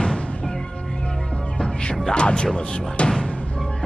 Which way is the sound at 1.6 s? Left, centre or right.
Centre.